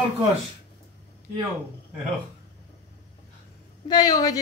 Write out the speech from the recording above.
Farkas! Jó. Jó. De jó, hogy.